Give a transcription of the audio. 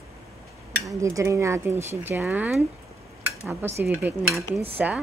Didry natin siya dyan. Tapos, ibibake natin sa